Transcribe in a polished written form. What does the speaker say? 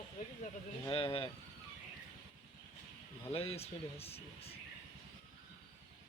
হ্যাঁ হ্যাঁ, ভালোই স্পিড হচ্ছে।